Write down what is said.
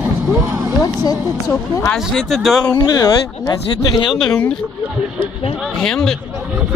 Waar zit het sokken? Hij zit er dooronder hoor. Hij zit er heel eronder. Heel.